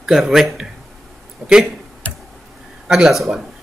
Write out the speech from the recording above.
Correct है। Okay, अगला सवाल।